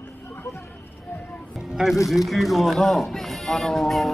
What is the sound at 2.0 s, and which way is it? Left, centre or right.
Speech, centre.